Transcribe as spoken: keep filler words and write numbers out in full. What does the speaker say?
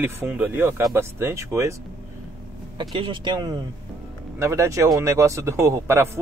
Fundo ali, ó, cabe bastante coisa. Aqui a gente tem um... Na verdade é o negócio do parafuso.